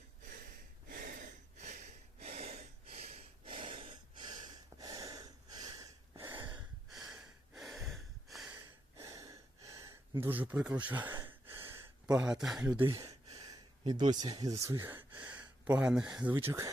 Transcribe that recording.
Дуже прикро, що багато людей і досі із-за своїх поганих звичок.